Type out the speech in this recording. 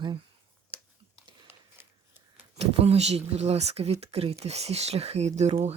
Допоможіть, будь ласка, відкрити всі шляхи і дороги.